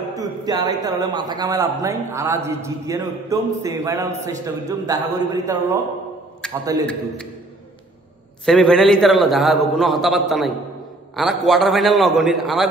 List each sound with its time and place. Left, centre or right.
0.1 s a man's voice: centre
8.5 s a man's voice: centre